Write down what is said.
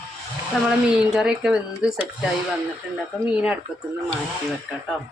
നമ്മളെ മീൻ കറിയൊക്കെ വെന്ത് സെറ്റായി വന്നിട്ടുണ്ട്. അപ്പം മീൻ അടുപ്പത്തുനിന്ന് മാറ്റി വെക്കാം കേട്ടോ.